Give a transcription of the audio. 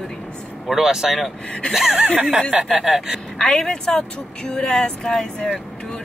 Where do I sign up? I even saw two cute ass guys there, dude.